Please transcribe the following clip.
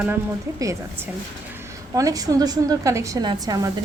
মধ্যে পেয়ে যাচ্ছেন। অনেক সুন্দর সুন্দর কালেকশন আছে আমাদের।